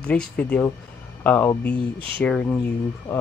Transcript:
Today's video, I'll be sharing you